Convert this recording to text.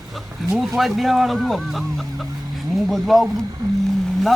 હું તો જ બેહવાનો છું. હું બધું આવું બધું ના.